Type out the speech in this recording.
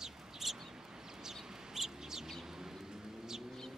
(no speech)